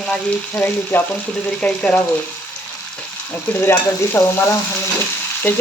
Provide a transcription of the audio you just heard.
माझी इच्छा राहिली की आपण कुठेतरी काही करावं, कुठेतरी आपल्याला दिसावं. मला म्हणजे त्याची.